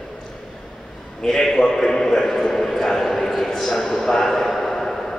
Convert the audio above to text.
Mi reco a premura di comunicarle che il Santo Padre